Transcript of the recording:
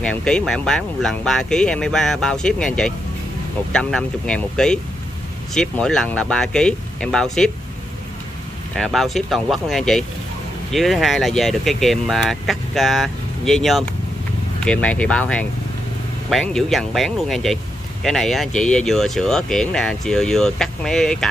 Ngàn một ký mà em bán một lần 3 ký em mới bao ship nha anh chị. 150 ngàn một ký, ship mỗi lần là 3 ký em bao ship, bao ship toàn quốc luôn nha anh chị. Với thứ hai là về được cái kìm cắt dây nhôm. Kìm này thì bao hàng bán dữ dằn bán luôn nha anh chị. Cái này anh chị vừa sửa kiển nè, vừa cắt mấy.